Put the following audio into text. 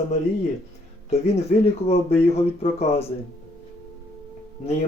Самарії, то він вилікував би його від прокази.